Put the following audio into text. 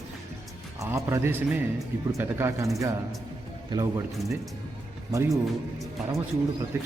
ఆ ప్రదేశమే ఇప్పుడు పెదకాకానిగా పిలువబడుతుంది. మరియు పరమశివుడు ప్రత్యక్ష.